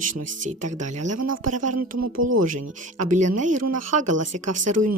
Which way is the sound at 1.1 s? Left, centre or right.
Right.